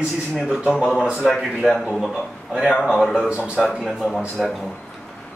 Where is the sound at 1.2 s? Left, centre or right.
Centre.